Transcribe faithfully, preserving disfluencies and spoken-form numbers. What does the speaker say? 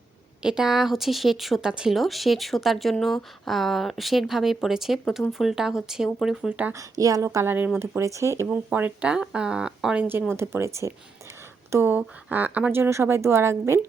এটা হচ্ছে শেড সুতা ছিল, শেড সুতার জন্য শেডভাবেই পড়েছে। প্রথম ফুলটা হচ্ছে উপরে ফুলটা ইয়েলো কালারের মধ্যে পড়েছে এবং পরেরটা অরেঞ্জের মধ্যে পড়েছে। তো আমার জন্য সবাই দোয়া রাখবেন।